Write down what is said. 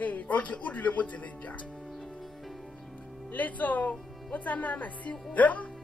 Okay, o dule mo tseleng jang? Letso o tsamaya masigo. Eh?